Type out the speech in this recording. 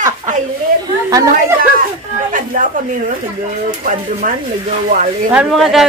Aileen. Ano? Ay, gakadlaw kami ron, nagkuan man, nagwali. Ano mga